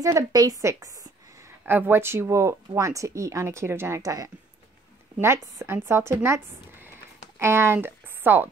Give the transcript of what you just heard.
These are the basics of what you will want to eat on a ketogenic diet. Nuts, unsalted nuts, and salt.